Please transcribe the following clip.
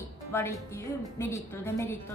悪いっていうメリットデメリット。